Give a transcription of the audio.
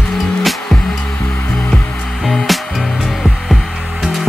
(no speech)